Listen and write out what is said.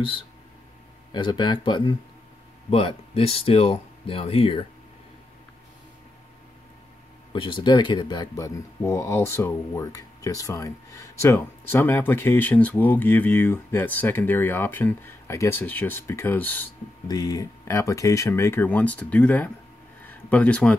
As a back button, but this still down here, which is the dedicated back button, will also work just fine. So some applications will give you that secondary option. I guess it's just because the application maker wants to do that. But I just wanted